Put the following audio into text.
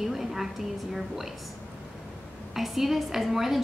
You and acting as your voice. I see this as more than